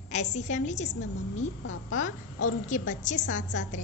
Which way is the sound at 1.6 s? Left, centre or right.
Left.